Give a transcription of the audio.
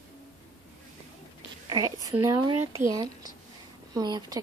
Alright, so now we're at the end. And we have to